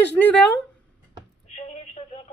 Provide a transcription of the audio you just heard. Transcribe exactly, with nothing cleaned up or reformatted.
Dus nu wel? Ze heeft het wel.